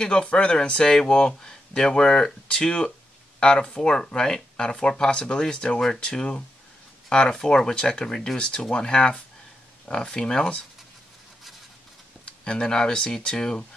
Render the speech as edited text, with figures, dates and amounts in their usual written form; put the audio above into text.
Can go further and say, well, there were 2 out of 4, right? Out of 4 possibilities, there were 2 out of 4, which I could reduce to 1/2 females. And then obviously to